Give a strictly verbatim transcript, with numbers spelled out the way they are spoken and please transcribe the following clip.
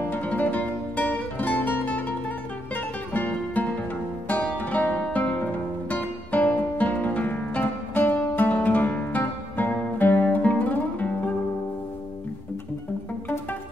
(no speech)